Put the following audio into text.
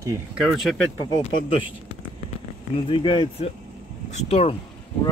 Короче, опять попал под дождь. Надвигается шторм.